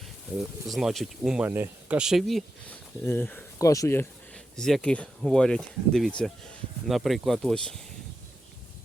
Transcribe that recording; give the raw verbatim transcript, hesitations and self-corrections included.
Е, Значить, у мене кашеві, е, кашу, я- з яких варять. Дивіться, наприклад, ось.